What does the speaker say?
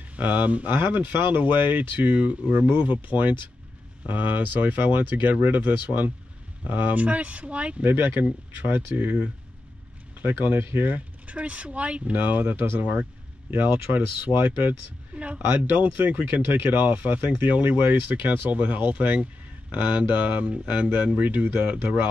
I haven't found a way to remove a point. So if I wanted to get rid of this one, Try to swipe. Maybe I can try to click on it here. Try to swipe. No, that doesn't work. Yeah, I'll try to swipe it. No. I don't think we can take it off. I think the only way is to cancel the whole thing and then redo the route.